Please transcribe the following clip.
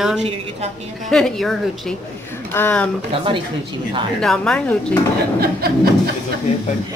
Hoochie are you talking about? Your hoochie. Somebody's hoochie was hot. Not my hoochie. Is it okay if I